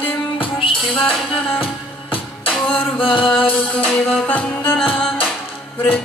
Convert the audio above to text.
Pushtivardhanam Urvarukamiva Bandhanam.